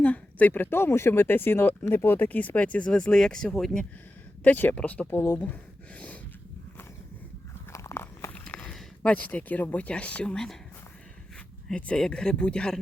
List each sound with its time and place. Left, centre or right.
0.0 s speech: left
2.9 s speech: centre
4.4 s speech: left
5.1 s speech: left
7.7 s biting: left
8.3 s walk: left
9.0 s speech: left
10.3 s speech: centre
11.7 s speech: centre